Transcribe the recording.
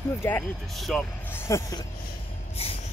Move that. I need the shovel.